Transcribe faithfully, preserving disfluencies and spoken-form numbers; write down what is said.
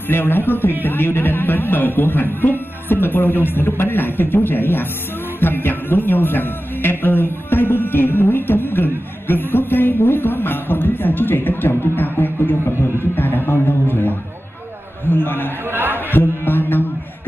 Lèo lái con thuyền tình yêu để đến bến bờ của hạnh phúc. Xin mời cô dâu sẽ đút bánh lại cho chú rể ạ. À. Thầm dặn với nhau rằng em ơi, tay bưng chỉ muối chống gừng, gừng có cay muối có mặn. Không biết chú rể Tấn Trọng chúng ta quen cô dâu Cẩm Hường của chúng ta đã bao lâu rồi ạ? À? Hơn ba năm. Hơn ba năm.